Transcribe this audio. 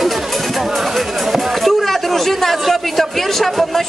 Która drużyna zrobi to pierwsza, podnosi.